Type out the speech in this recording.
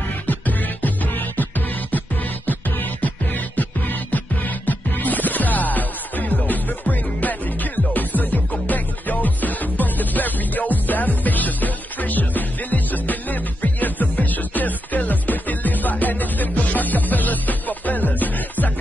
Style, stilos, we bring many kilos, so you can pack yours from the barrios. Ambitious, nutritious, delicious delivery is ambitious. Just tell us we deliver anything from acapella to propellers.